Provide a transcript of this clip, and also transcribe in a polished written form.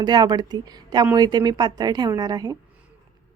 आवडती, त्यामुळे इथे मी पातळ ठेवणार आहे.